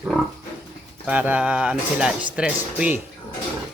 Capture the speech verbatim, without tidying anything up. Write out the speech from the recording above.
Para ano sila, stress free.